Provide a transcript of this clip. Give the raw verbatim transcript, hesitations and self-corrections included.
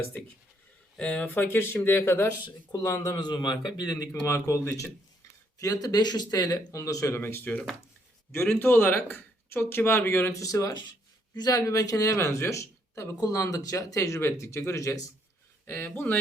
Plastik. E, Fakir şimdiye kadar kullandığımız bir marka. Bilindik bir marka olduğu için. Fiyatı beş yüz T L. Onu da söylemek istiyorum. Görüntü olarak çok kibar bir görüntüsü var. Güzel bir makineye benziyor. Tabi kullandıkça, tecrübe ettikçe göreceğiz. E, bununla